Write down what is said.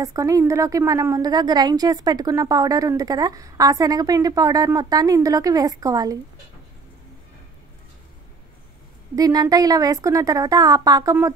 చేసుకొని ఇందులోకి మనం ముందుగా గ్రైండ్ చేసి పెట్టుకున్న పౌడర్ ఉంది కదా, ఆ శనగపిండి పౌడర్ మొత్తాన్ని ఇందులోకి వేసుకోవాలి. దీన్నంతా ఇలా వేసుకున్న తర్వాత ఆ పాకం మొత్తం